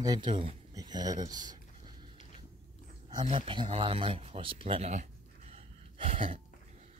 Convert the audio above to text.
They do, because I'm not paying a lot of money for a splinter.